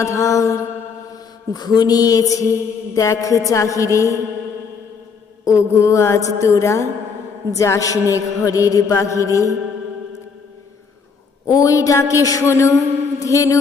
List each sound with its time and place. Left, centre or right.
0.0 s speech: left
1.1 s mantra: left
5.5 s speech: left
11.4 s mantra: left
12.5 s speech: left